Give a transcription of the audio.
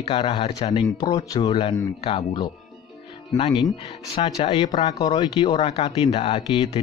Karaharjaning praja lan kawula. Nanging sajake prakara iki ora katindakake.